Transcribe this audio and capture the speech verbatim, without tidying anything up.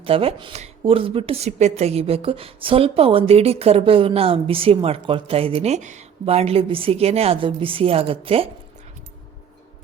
ಹುರಿದ್ಬಿಟ್ಟು ಸಿಪ್ಪೆ ತೆಗಿಬೇಕು. ಸ್ವಲ್ಪ ಒಂದು ಇಡೀ ಕರಿಬೇವನ್ನ ಬಿಸಿ ಮಾಡ್ಕೊಳ್ತಾ ಇದ್ದೀನಿ. ಬಾಣಲಿ ಬಿಸಿಗೇ ಅದು ಬಿಸಿ ಆಗುತ್ತೆ.